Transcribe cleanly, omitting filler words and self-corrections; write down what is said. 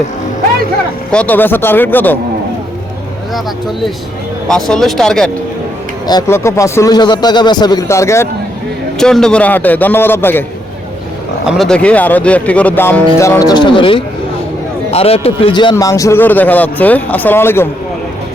কত বেচা টার্গেট কত? 45 টার্গেট। 1,45,000 টাকা বেচা বিক্রি টার্গেট চণ্ডীমুড়া হাটে। ধন্যবাদ আপনাকে। আমরা দেখি আরো দুই একটি করে দাম জানানোর চেষ্টা করি। আরো একটি ফ্রিজিয়ান মাংসের গরু দেখা যাচ্ছে। আসসালামু আলাইকুম।